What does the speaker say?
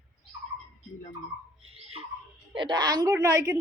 এটা আঙ্গুর নয় কিন্তু।